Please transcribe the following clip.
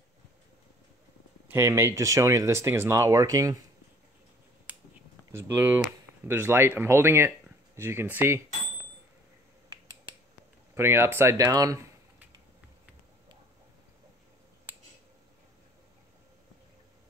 Hey mate, just showing you that this thing is not working. There's blue, there's light. I'm holding it, as you can see. Putting it upside down.